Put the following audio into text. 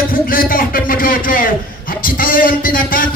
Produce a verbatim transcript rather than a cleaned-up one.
Pugleta Mojojo at si Taon tinatake.